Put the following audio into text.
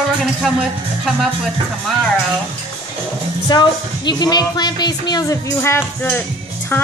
We're gonna come up with tomorrow. So you can make plant-based meals if you have the time.